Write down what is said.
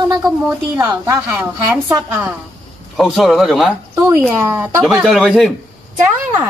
那个摩的了，他还有咸湿啊。好色了那种啊？对呀，有没有加了微信？加了。